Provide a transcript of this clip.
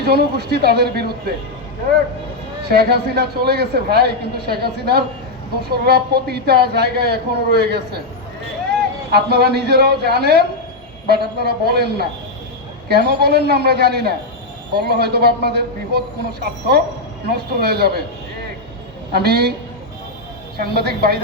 জনগোষ্ঠী তাদের বিরুদ্ধে। শেখ হাসিনা চলে গেছে ভাই, কিন্তু শেখ হাসিনার দোসররা প্রতিটা জায়গায় এখনো রয়ে গেছে। আপনারা নিজেরাও জানেন, বাট আপনারা বলেন না। কেন বলেন না আমরা জানি না। বললে হয়তো বা আপনাদের বৃহৎ কোনো স্বার্থ নষ্ট হয়ে যাবে। আমি সাংবাদিক ভাই।